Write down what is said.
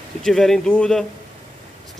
Se tiverem dúvida,